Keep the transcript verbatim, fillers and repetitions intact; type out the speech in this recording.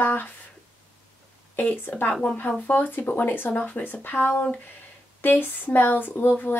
Bath, it's about one pound forty, but when it's on offer it's a pound. This smells lovely.